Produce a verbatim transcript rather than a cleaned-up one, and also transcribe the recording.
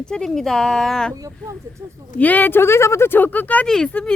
제철입니다. 여기가 포항 제철소. 예, 저기서부터 저 끝까지 있습니다.